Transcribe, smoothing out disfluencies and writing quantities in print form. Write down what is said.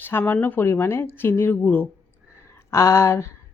সামান্য পরিমাণে চিনির গুঁড়ো। আর